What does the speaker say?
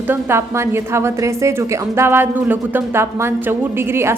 લઘુત્તમ તાપમાન યથાવત રહેશે. જોકે અમદાવાદનું લઘુત્તમ તાપમાન 14 ડિગ્રી.